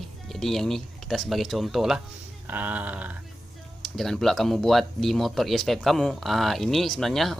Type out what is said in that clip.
Jadi yang ni kita sebagai contoh lah. Jangan pula kamu buat di motor ES5 kamu. Ini sebenarnya.